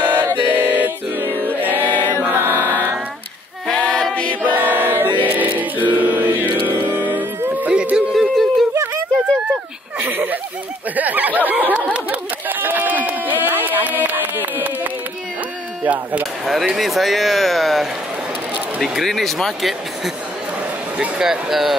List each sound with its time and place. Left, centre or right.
0.0 s chant: right
0.5 s choir: right
1.9 s choir: left
2.3 s chant: right
3.6 s choir: centre
4.6 s chant: right
8.1 s a sound: centre
10.0 s a sound: right
16.4 s speech: centre
21.2 s speech: centre